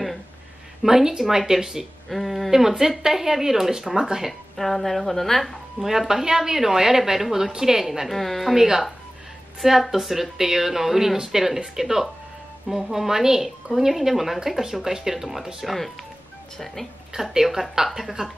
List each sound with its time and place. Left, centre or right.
0.8 s a woman's voice: centre
2.0 s speech: centre
2.5 s a woman's voice: centre
4.3 s a woman's voice: centre
5.8 s a woman's voice: centre
8.1 s a woman's voice: centre
8.5 s a woman's voice: centre
17.3 s a woman's voice: centre
18.2 s speech: right